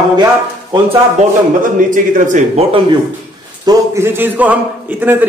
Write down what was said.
हो गया कौन सा, बॉटम, मतलब नीचे की तरफ से बॉटम व्यू। तो किसी चीज को हम इतने